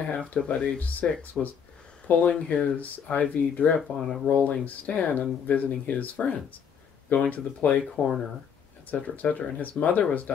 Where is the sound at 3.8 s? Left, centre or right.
Centre.